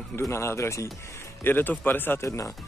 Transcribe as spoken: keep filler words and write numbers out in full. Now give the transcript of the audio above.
Jdu na nádraží. Jede to v padesát jedna.